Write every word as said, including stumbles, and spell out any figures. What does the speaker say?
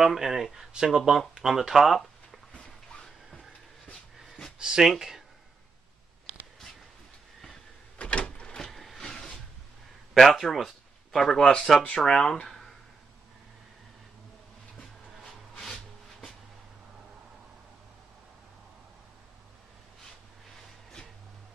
And a single bunk on the top. Sink. Bathroom with fiberglass tub surround.